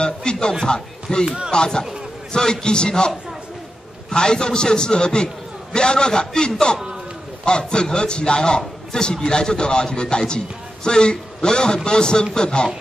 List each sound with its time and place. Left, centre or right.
0.0 s a sound: left
1.1 s a man's voice: left
4.1 s a man's voice: left